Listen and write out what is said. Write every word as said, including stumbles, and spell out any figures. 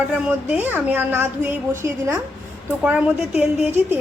কড়াটার মধ্যে আমি আর না ধুয়েই বসিয়ে দিলাম। তো কড়ার মধ্যে তেল দিয়েছি।